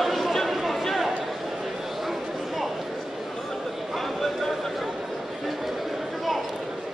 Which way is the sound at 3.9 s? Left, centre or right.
Centre.